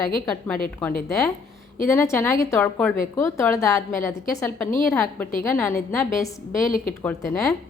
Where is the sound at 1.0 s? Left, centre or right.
Centre.